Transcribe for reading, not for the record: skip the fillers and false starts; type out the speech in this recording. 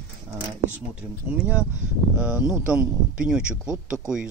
И смотрим. У меня, ну, там пенечек вот такой.